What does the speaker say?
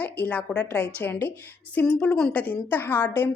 ఇలా కూడా ట్రై చేయండి. సింపుల్గా ఉంటుంది, ఇంత హార్డ్ ఏం.